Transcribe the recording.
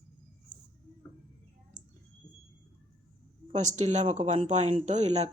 First ఇలా ఒక 1 పాయింట్తో ఇలా.